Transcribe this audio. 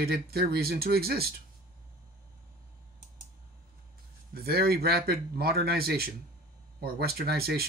Their reason to exist. The very rapid modernization, or westernization,